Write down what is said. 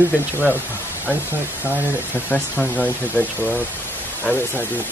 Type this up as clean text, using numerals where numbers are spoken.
Adventure World. I'm so excited. It's my first time going to Adventure World. I'm excited.